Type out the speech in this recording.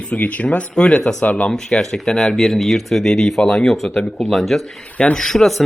Su geçirmez. Öyle tasarlanmış gerçekten, eğer bir yerinde yırtığı, deliği falan yoksa tabii kullanacağız. Yani şurasını